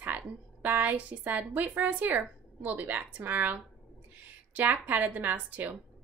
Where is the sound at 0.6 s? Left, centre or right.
Right.